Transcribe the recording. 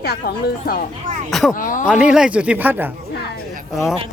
จากของลือสอ เอ้าอันนี้ไร่สุทธิพัฒน์อ่ะ ใช่ อ๋อ